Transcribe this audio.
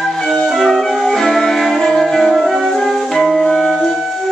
(no speech)